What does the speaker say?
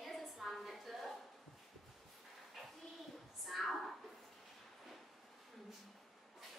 This one letter sound.